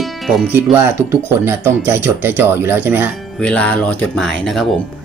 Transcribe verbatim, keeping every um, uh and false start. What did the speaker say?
ผมคิดว่าทุกๆคนเนี่ยต้องใจจดใจจ่ออยู่แล้วใช่ไหมฮะเวลารอจดหมายนะครับผม